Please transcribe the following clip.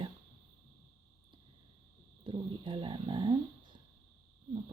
Drugi element. No.